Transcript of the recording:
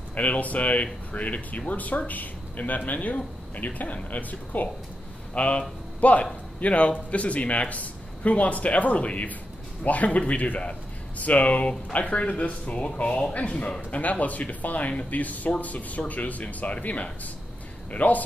And it'll say, create a keyword search in that menu, and you can, and it's super cool. But, you know, this is Emacs. Who wants to ever leave? Why would we do that? So I created this tool called EngineMode, and that lets you define these sorts of searches inside of Emacs. It also